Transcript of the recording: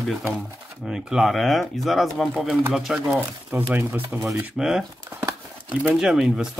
Tą Klarę i zaraz Wam powiem, dlaczego w to zainwestowaliśmy i będziemy inwestować.